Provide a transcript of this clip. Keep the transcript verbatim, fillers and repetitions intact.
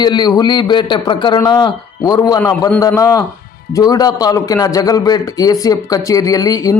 ಯಲ್ಲಿ ಹುಲಿ ಬೇಟೆ ಪ್ರಕರಣ, ಓರ್ವನ ಬಂಧನ. ಜೋಯಿಡಾ ತಾಲೂಕಿನ ಜಗಲ್ಬೇಟ್ ಎಸಿಎಫ್ ಕಚೇರಿಯಲ್ಲಿ.